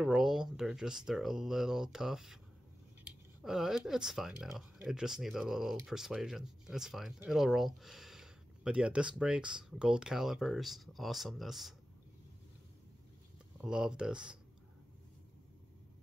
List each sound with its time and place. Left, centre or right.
0.0 s speech: centre
13.6 s speech: centre